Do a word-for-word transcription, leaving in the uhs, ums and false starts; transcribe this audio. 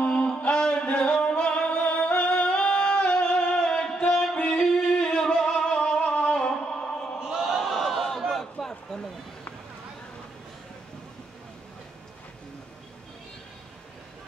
أجرا كبيرا। ধন্যবাদ।